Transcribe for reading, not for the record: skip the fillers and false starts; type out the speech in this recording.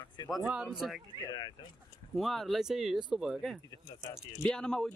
उहाँहरूलाई चाहिँ यस्तो भयो क्या, बिहानमा।